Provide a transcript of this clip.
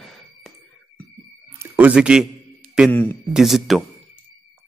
ꯍꯧꯖꯤꯛꯀꯤ ꯄꯤꯟ ꯗꯤꯖꯤꯠꯇꯣ꯫